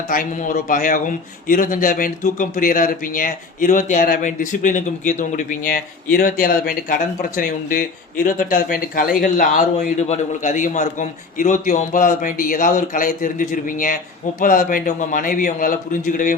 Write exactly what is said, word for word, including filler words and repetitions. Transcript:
தாய்மாமா ஒரு பகையாகும். இருபத்தஞ்சாவது பாயிண்ட் தூக்கம் பிரியராக இருப்பீங்க. இருபத்தி ஆறாவது பாயிண்ட் டிசிப்ளினுக்கு முக்கியத்துவம் கொடுப்பீங்க. இருபத்தி ஏழாவது பாயிண்ட் கடன் பிரச்சனை உண்டு. இருபத்தெட்டாவது பாயிண்ட் கலைகளில் ஆர்வம் ஈடுபாடு உங்களுக்கு அதிகமாக இருக்கும். இருபத்தி ஒன்பதாவது பாயிண்ட் ஏதாவது ஒரு கலையை தெரிஞ்சு வச்சிருப்பீங்க. முப்பதாவது பாயிண்ட் உங்கள் மனைவி உங்களால் புரிஞ்சுக்கிடவே.